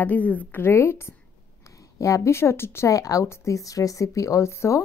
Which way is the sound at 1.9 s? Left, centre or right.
Left.